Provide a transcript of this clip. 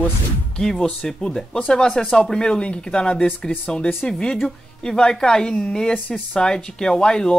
Que você puder. Você vai acessar o primeiro link que está na descrição desse vídeo e vai cair nesse site que é o